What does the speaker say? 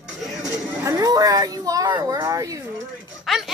I don't know where you are. Where are you? I'm